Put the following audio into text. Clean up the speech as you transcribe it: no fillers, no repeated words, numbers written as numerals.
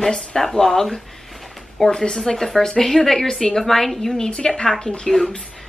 Missed that vlog, or if this is like the first video that you're seeing of mine, you need to get packing cubes.